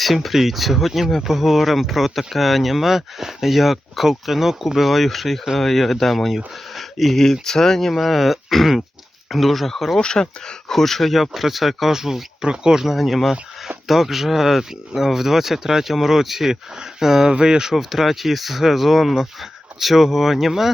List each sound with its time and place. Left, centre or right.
0.0 s speech: centre
10.0 s speech: left
10.7 s speech: centre
12.4 s speech: right
13.0 s speech: centre; by 17.7 s right
17.7 s speech: centre